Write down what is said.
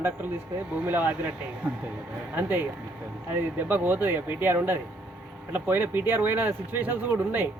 కండక్టర్లు తీసుకుని భూమిలో వాదినట్టే ఇక. అంతే కదా. అంతే ఇక, అది దెబ్బకు పోతుంది ఇక, పీటీఆర్ ఉండదు. అట్లా పోయిన పీటీఆర్ పోయిన సిచ్యువేషన్స్ కూడా ఉన్నాయి.